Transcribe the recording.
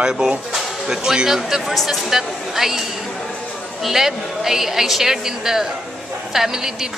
Bible that you One of the verses that I shared in the family.